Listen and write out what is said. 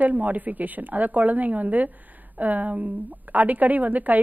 modification, அதாவது குழந்தைங்க வந்து அடிக்கடி வந்து கை